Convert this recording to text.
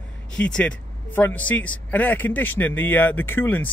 Heated front seats and air conditioning, the cooling.